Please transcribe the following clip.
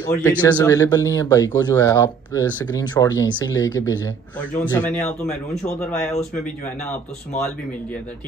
Pictures available नहीं है भाई को जो है, आप स्क्रीनशॉट यहीं से ही लेके भेजें। और जो सा मैंने आपको मैरून शो करवाया उसमें भी जो है ना आपको स्मॉल भी मिल गया था।